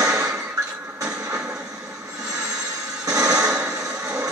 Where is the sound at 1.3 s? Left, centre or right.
Centre.